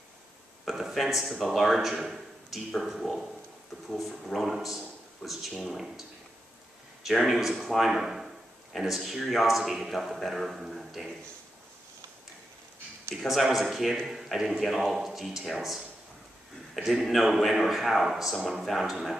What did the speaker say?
But the fence to the larger, deeper pool, the pool for grown-ups, was chain-linked. Jeremy was a climber, and his curiosity had got the better of him that day. Because I was a kid, I didn't get all the details. I didn't know when or how someone found him at